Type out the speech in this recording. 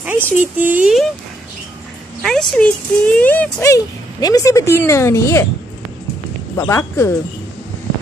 Hai sweetie. Hai sweetie. Wey, ni mesti betina ni ya. Buat baka.